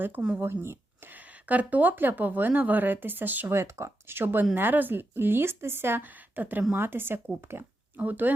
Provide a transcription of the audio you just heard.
Великому вогні. Картопля повинна варитися швидко, щоб не розлізтися та триматися купки. Готуємо.